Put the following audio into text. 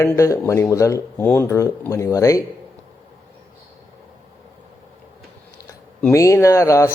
2 மணி முதல் 3 மணி வரை. மீன.